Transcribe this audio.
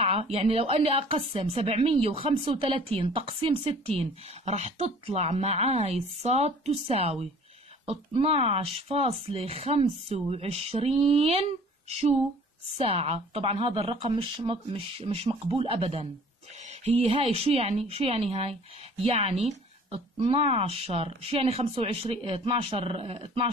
يعني لو أني أقسم 735 تقسيم 60 راح تطلع معاي الصاد تساوي 12.25 شو ساعة. طبعا هذا الرقم مش مقبول أبدا. هي هاي شو يعني؟ شو يعني هاي؟ يعني 12، شو يعني 25؟ 12.